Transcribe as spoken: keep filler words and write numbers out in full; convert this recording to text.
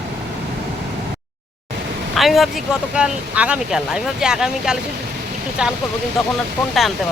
আমি ভাবছি গতকাল, আগামীকাল, আমি ভাবছি আগামীকাল এসে একটু চান করবো, কিন্তু তখন আর ফোনটা আনতে পারবো।